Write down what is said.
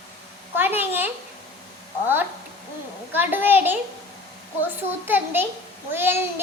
കൊരങ്ങൻ കടുവയുടെയും സൂത്രന്റെയും മുയലിന്റെയും.